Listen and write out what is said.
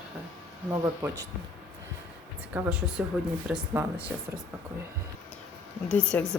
Нова почта. Цікаво, що сьогодні прислали. Зараз розпакую. Дивіться, як.